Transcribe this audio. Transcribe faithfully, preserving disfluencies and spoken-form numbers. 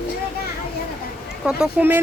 কত কমের।